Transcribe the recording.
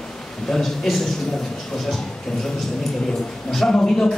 Entonces, esa es una de las cosas que nosotros también queríamos. Nos ha movido.